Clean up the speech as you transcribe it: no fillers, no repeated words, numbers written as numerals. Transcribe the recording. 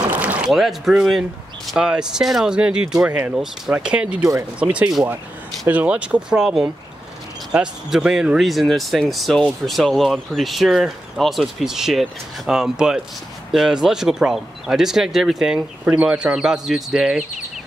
While that's brewing, I said I was gonna do door handles, but I can't do door handles. Let me tell you why. There's an electrical problem. That's the main reason this thing sold for so low, I'm pretty sure. Also, it's a piece of shit. But there's an electrical problem. I disconnected everything, pretty much, or I'm about to do it today.